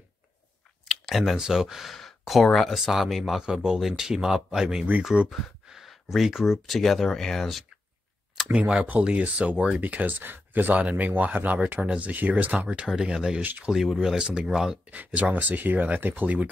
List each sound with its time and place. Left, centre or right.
0.8 s speech: centre
8.5 s speech: right
10.7 s speech: right
12.8 s speech: centre
13.4 s speech: right
13.7 s speech: centre
15.1 s speech: right